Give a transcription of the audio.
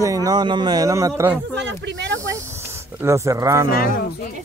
No me atrae. Esos son los primeros, pues. Los serranos. Serranos, sí.